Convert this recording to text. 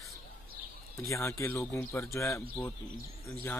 यहाँ के लोगों पर जो है बहुत यहाँ।